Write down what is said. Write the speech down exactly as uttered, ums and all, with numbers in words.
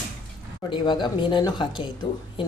ನೋಡಿ, ಇವಾಗ ಮೀನನ್ನು ಹಾಕಿ ಆಯಿತು. ಇನ್ನು.